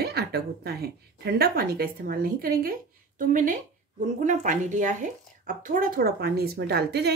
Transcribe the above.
आटा गूंथना है। ठंडा पानी का इस्तेमाल नहीं करेंगे। तो मैंने गुनगुना पानी लिया है। अब थोड़ा थोड़ा पानी इसमें डालते जाएंगे।